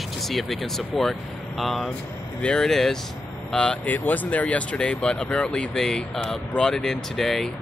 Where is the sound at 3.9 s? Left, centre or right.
Left.